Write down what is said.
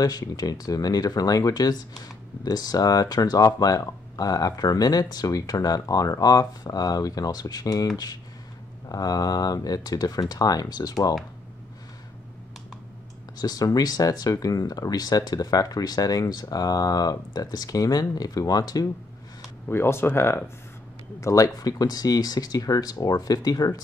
You can change to many different languages. This turns off by after a minute, so we turn that on or off. We can also change it to different times as well. System reset, so we can reset to the factory settings that this came in if we want to. We also have the light frequency 60 hertz or 50 hertz.